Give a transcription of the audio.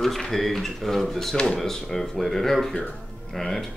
First page of the syllabus, I've laid it out here, right?